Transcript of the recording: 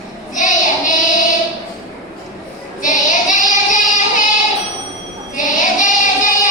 Jaya He, Jaya Jaya Jaya He, Jaya Jaya Jaya.